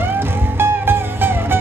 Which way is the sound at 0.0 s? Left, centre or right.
Right.